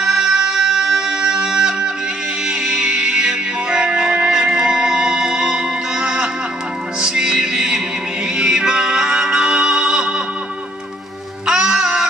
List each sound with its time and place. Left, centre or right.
0.0 s music: centre
11.4 s music: centre